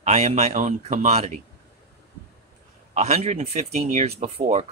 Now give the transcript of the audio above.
I am my own commodity. 115 years before,